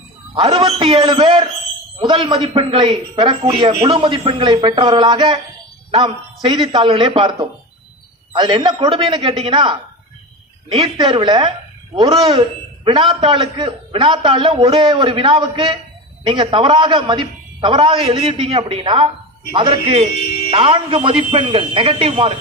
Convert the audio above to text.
67 பேர் முதல் மதிப்பெண்களை பெறக்கூடிய முழு மதிப்பெண்களை பெற்றவர்களாக நாம் செய்தித்தாள்களே பார்த்தோம். அதுல என்ன கொடுமைன்னு கேட்டீங்கன்னா, நீட் தேர்வுல ஒரு வினாத்தாள்ல ஒரே ஒரு வினாவுக்கு நீங்க தவறாக எழுதிட்டீங்க அப்படின்னா அதற்கு 4 மதிப்பெண்கள் நெகட்டிவ் மார்க்.